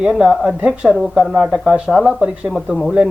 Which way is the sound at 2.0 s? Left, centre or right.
Centre.